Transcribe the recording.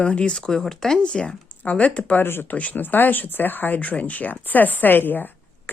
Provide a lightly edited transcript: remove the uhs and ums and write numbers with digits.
Англійською гортензія, але тепер вже точно знаю, що це hydrangea. Це серія.